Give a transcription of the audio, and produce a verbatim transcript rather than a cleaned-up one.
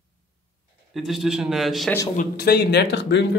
Dit is dus een uh, zeshonderdtweeëndertig bunker.